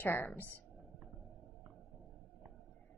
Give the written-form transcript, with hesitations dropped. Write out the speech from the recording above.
Terms.